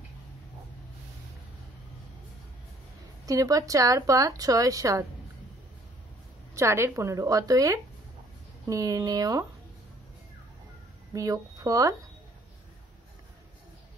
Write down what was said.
3 5 4 5 6 7, 4-এর 15। অতএব নির্ণেয় বিয়োগফল।